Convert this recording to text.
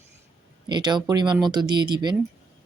এটাও পরিমাণ মতো দিয়ে দিবেন।